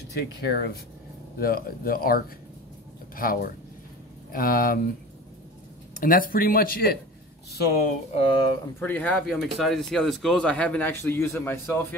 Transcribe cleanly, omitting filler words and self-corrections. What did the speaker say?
Take care of the arc power. And that's pretty much it. So I'm pretty happy. I'm excited to see how this goes. I haven't actually used it myself yet.